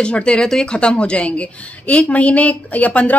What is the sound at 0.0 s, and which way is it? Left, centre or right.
A woman's voice, centre.